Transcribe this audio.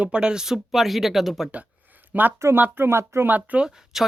দোপাট্টার super hit একটা দোপাট্টা, মাত্র মাত্র মাত্র মাত্র।